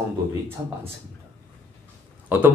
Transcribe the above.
성도들이 참 많습니다. 어떤